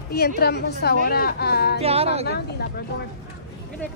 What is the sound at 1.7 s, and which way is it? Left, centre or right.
Speech, centre.